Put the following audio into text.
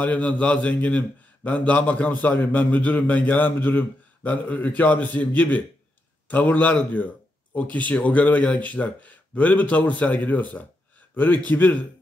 Meryem'den daha zenginim, ben daha makam sahibiyim, ben müdürüm, ben genel müdürüm, ben ülke abisiyim gibi tavırlar diyor. O kişi, o göreve gelen kişiler böyle bir tavır sergiliyorsa, böyle bir kibir.